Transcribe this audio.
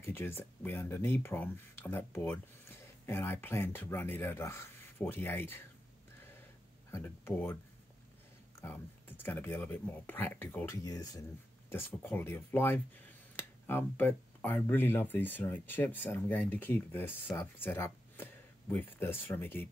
Packages we under NEPROM on that board, and I plan to run it at a 4800 board. It's going to be a little bit more practical to use and just for quality of life. But I really love these ceramic chips, and I'm going to keep this set up with the ceramic